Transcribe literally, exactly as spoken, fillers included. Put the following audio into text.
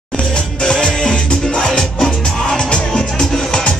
Dale pa'l mambo.